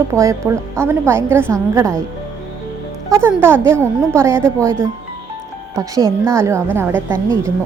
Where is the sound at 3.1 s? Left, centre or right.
Centre.